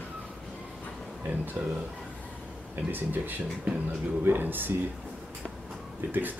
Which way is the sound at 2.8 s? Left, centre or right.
Right.